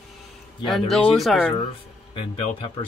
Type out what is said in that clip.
Yeah, and those are and bell peppers.